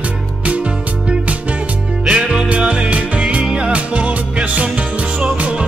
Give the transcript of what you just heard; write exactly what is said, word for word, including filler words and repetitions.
Pero de alegría, porque son tus ojos.